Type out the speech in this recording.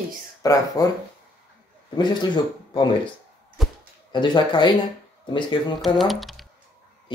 Pra fora. Primeiro chance do jogo, Palmeiras. Já deixa o like aí, né? Também inscreva no canal.